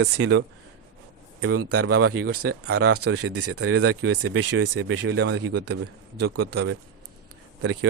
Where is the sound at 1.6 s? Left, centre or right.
Right.